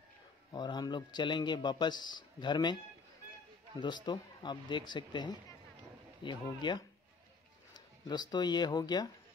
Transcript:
और हम लोग चलेंगे वापस घर में। दोस्तों आप देख सकते हैं ये हो गया। दोस्तों ये हो गया।